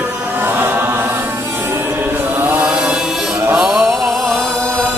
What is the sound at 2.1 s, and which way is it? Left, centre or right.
Mantra, right.